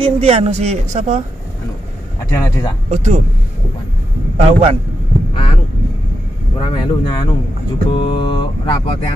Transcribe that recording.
Endi anu si sapa? Anu, ada anak desa. Udu. Wan. Bawan. Anu. Ora melu anu, njupuk rapote.